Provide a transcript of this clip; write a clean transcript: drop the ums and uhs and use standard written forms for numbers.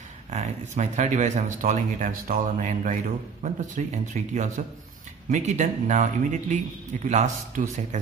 It's my third device I'm installing it. I've installed on Android O, OnePlus 3 and 3T also. Make it done. Now immediately it will ask to set.